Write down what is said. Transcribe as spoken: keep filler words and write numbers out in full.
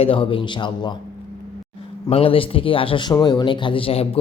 হবে ইনশাআল্লাহ। বাংলাদেশ থেকে আসার সময় অনেক হাজী সাহেব।